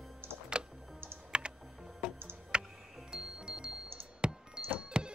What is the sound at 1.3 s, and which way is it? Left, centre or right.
Computer keyboard, right.